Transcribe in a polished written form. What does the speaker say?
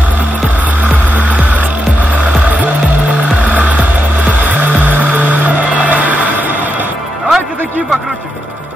Давай пятаки покрутим.